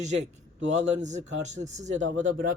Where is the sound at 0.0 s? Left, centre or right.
Right.